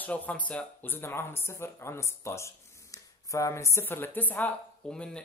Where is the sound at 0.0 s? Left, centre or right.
Centre; by 3.8 s left.